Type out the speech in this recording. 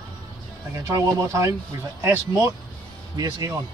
I can try one more time with an S mode, VSA on.